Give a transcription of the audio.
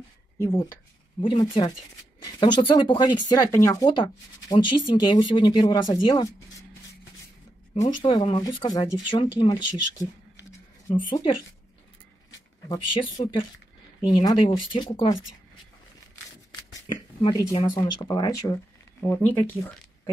И вот, будем оттирать. Потому что целый пуховик стирать-то неохота. Он чистенький, я его сегодня первый раз одела. Ну, что я вам могу сказать, девчонки и мальчишки. Ну, супер. Вообще супер. И не надо его в стирку класть. Смотрите, я на солнышко поворачиваю. Вот, никаких.